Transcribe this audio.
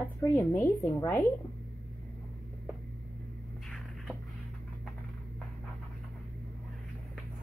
That's pretty amazing, right?